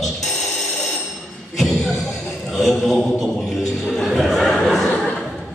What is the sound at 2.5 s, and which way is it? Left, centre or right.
A man's voice, centre.